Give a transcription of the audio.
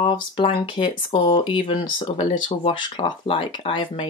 Blankets, or even sort of a little washcloth like I have made.